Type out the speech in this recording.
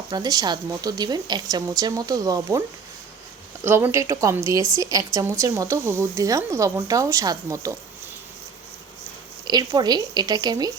আপনাদের স্বাদ মতো দিবেন। 1 চামচের মতো লবণ, লবণটা একটু কম দিয়েছি, 1 চামচের মতো হলুদ দিলাম, লবণটাও স্বাদ মতো। এরপরে এটাকে আমি